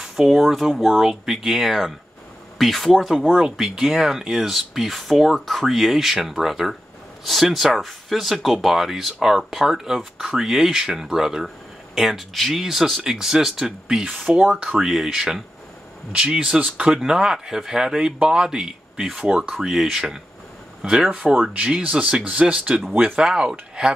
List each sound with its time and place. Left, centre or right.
0.0 s speech: centre
16.1 s speech: centre
21.1 s speech: centre